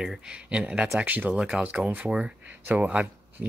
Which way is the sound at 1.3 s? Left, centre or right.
Centre.